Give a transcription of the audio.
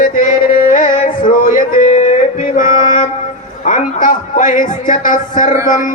శ్రూయతే వా అంతః బహిశ్చ తత్సర్వం.